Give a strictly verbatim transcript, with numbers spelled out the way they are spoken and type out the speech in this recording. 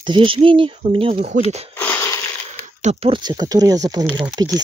Две жмени у меня выходит та порция, которую я запланировала. пятьдесят.